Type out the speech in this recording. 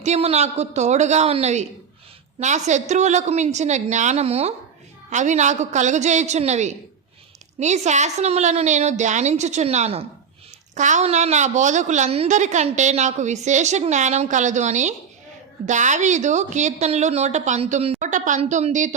నిత్యము నాకు తోడుగా ఉన్నవి. నా శత్రువులకు మించిన జ్ఞానము అవి నాకు కలుగజేయుచున్నవి. నీ శాసనములను నేను ధ్యానించుచున్నాను. కావున నా బోధకులందరికంటే నాకు విశేష జ్ఞానం కలదు అని దావీదు కీర్తనలు 119 119.